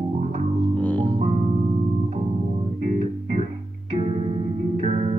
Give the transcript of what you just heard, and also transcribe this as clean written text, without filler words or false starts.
(no speech)